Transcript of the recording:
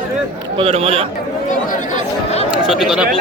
কতটা মজা, সত্যি কথা।